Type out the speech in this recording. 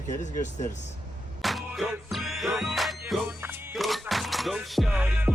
Çekeriz, gösteririz. Go, go, go, go, go, shawty.